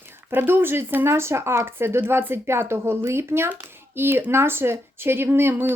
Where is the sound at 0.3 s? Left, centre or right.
Right.